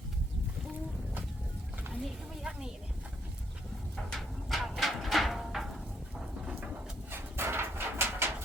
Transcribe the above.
อู้ อันนี้ก็มีทางนี้เนี่ย